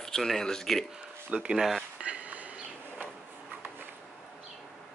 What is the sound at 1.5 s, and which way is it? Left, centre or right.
Speech, centre.